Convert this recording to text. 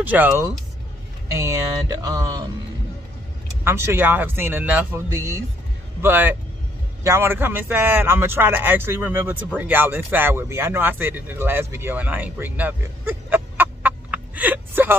Joe's, and I'm sure y'all have seen enough of these, but y'all want to come inside? I'm gonna try to actually remember to bring y'all inside with me. I know I said it in the last video and I ain't bring nothing. So.